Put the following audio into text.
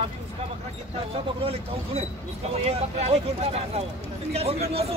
अभी उसका बकरा कितना? सब बकरा लिखता हूँ, सुने। उसका एक बकरा कितना बकरा हुआ?